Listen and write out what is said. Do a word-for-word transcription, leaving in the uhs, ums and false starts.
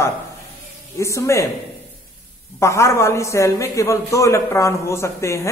इसमें बाहर वाली सेल में केवल दो इलेक्ट्रॉन हो सकते हैं।